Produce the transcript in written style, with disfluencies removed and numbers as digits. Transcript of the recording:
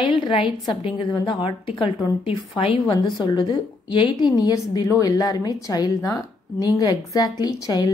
Child rights அப்படிங்கிறது வந்து article 25 வந்து சொல்லுது. 18 இயர்ஸ் பிலோ எல்லாருமே சைல்டு தான். நீங்கள் எக்ஸாக்ட்லி சைல்டு.